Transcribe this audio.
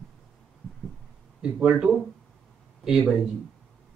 equal to A by G.